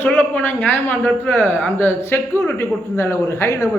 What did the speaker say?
சொல்லப்போனால் நியாயமாக அந்த இடத்துல அந்த செக்யூரிட்டி கொடுத்துருந்தால ஒரு ஹை லெவல்.